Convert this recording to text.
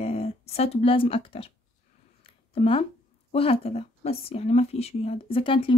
السيتوبلازم أكتر، تمام؟ وهكذا. بس يعني ما في إشي هذا. إذا كانت.